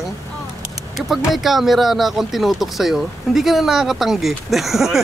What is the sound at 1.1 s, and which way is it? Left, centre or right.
Speech, centre.